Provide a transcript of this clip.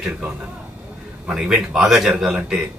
గా ఉన్నాను. మన ఈవెంట్ బాగా జరగాలంటే.